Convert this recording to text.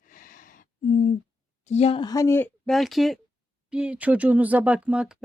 Ya hani belki bir çocuğunuza bakmak,